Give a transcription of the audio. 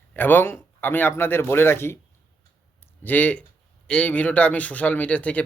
এবং আমি আপনাদের বলে রাখি যে এই ভিডিওটা আমি সোশ্যাল মিডিয়া থেকে।